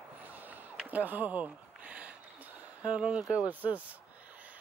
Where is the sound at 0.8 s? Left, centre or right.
Right.